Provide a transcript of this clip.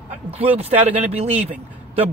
Groups that are going to be leaving. The